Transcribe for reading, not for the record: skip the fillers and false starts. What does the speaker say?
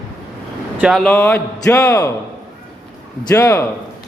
ચાલો, જ જ.